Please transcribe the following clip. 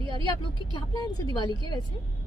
आ रही है। आप लोग के क्या प्लान है दिवाली के वैसे?